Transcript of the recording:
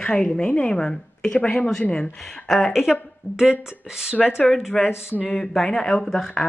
Ik ga jullie meenemen. Ik heb er helemaal zin in. Ik heb dit sweater dress nu bijna elke dag aan.